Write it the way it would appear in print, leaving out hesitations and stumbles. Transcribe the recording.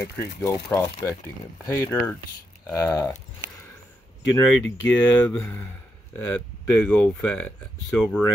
Creek Gold Prospecting and Paydirts. Getting ready to give that big old fat silver